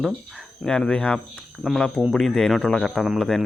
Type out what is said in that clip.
ഞാനത് നമ്മളാ പൂമ്പൊടിയും തേനോട്ടുള്ള കട്ട നമ്മൾ തേൻ.